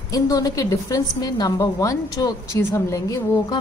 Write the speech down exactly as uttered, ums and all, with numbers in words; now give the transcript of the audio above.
इन दोनों के डिफरेंस में नंबर वन जो चीज़ हम लेंगे वो होगा।